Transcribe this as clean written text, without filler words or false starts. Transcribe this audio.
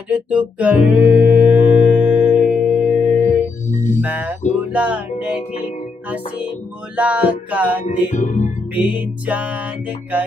तो कर। मैं भूला नहीं हंसी मुलाकातें, बेचांद का।